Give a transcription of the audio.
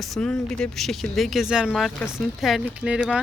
Bir de bu şekilde Gezer markasının terlikleri var.